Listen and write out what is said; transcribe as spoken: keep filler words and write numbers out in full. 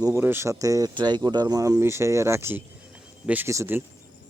গোবরের সাথে ট্রাইকোডার্মা মিশিয়ে রাখি বেশ কিছুদিন।